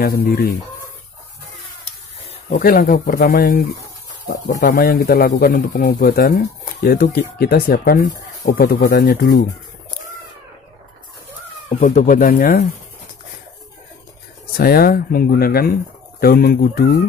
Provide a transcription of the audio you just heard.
Sendiri. Oke, langkah pertama yang kita lakukan untuk pengobatan yaitu kita siapkan obat-obatannya dulu. Obat-obatannya saya menggunakan daun mengkudu.